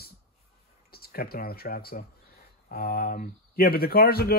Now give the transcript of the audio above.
Just kept it on the track. So, yeah, but the cars are good.